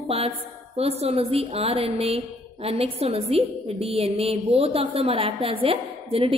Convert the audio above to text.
Parts. First one is the RNA and next one is the DNA. Both of them are act as a genetic.